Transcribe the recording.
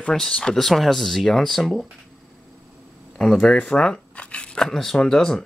Differences, but this one has a Zeon symbol on the very front, and this one doesn't.